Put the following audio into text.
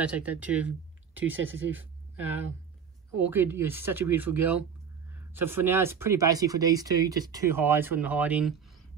Don't take that too sensitive. Orchid, you're such a beautiful girl. So for now, it's pretty basic for these two, just two hides from the hide in.